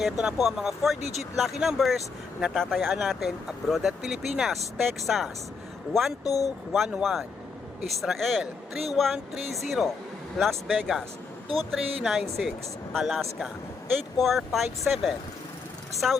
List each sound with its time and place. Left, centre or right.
0.0 s speech: centre
6.2 s speech: left
6.7 s speech: centre